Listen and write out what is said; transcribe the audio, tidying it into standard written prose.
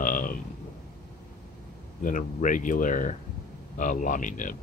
than a regular Lamy nib.